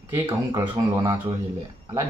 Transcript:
Kei kahung kalson lona chu hile, ala.